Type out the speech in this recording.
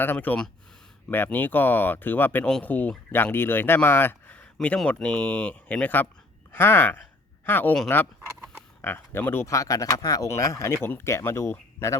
ท่านผู้ชม แบบนี้ก็ถือว่าเป็นองค์ครูอย่างดีเลย ได้มามีทั้งหมดนี่เห็นไหมครับ ห้าองค์นะครับ อ่ะเดี๋ยวมาดูพระกันนะครับ5องค์นะ อันนี้ผมแกะมาดูนะท่าน